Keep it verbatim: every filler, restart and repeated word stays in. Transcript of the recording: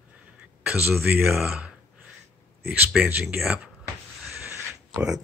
because of the, uh, the expansion gap. But